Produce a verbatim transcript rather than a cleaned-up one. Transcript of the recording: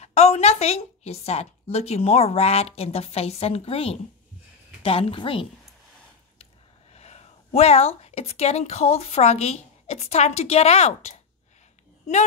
Oh, nothing, he said, looking more red in the face and green than green. Well, it's getting cold, Froggy. It's time to get out. No,